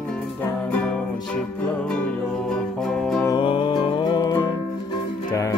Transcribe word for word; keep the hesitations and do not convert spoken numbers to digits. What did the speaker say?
Dinah, won't you blow your horn? Dinah.